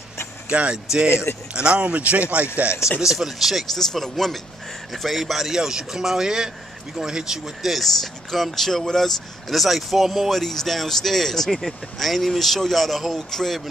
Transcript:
God damn. And I don't even drink like that. So this for the chicks. This for the women. And for everybody else. You come out here, we gonna hit you with this. You come chill with us. And there's like 4 more of these downstairs. I ain't even show y'all the whole crib.